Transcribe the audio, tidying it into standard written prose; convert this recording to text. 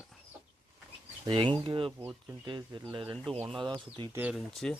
அது எங்கே போச்சுன்ட்டே தெரியல. ரெண்டும் ஒன்றா தான் சுற்றிக்கிட்டே இருந்துச்சு.